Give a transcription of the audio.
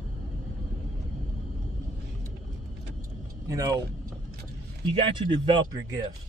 You know, you got to develop your gifts.